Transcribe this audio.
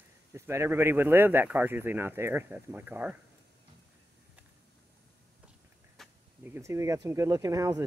Just about everybody would live. That car's usually not there. That's my car. You can see we got some good looking houses.